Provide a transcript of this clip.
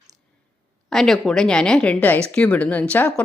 അതിന്റെ കൂടെ ഞാൻ 2 ഐസ് ക്യൂബ് ഇടുന്നു. എന്ന് വെച്ചാൽ.